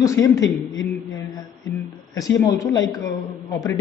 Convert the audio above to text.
The same thing in SEM also, like operating.